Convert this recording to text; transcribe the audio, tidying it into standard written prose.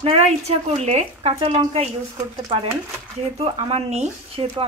আপনারা ইচ্ছা করলে কাঁচা লঙ্কা ইউজ করতে পারেন, যেহেতু আমার নেই সেহেতু।